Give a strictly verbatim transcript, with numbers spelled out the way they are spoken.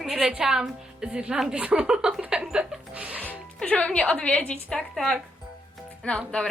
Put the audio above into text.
Przyleciałam z Irlandii samolotem, żeby mnie odwiedzić, tak, tak. No, dobra.